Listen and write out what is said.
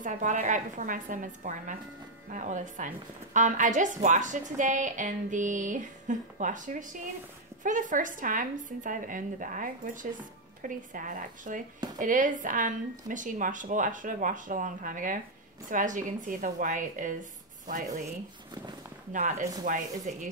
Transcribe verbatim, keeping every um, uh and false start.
I bought it right before my son was born, my, my oldest son. Um, I just washed it today in the washing machine for the first time since I've owned the bag, which is pretty sad actually. It is um, machine washable. I should have washed it a long time ago. So as you can see, the white is slightly not as white as it used